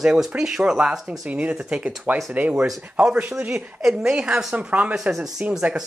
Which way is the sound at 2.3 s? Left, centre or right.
Right.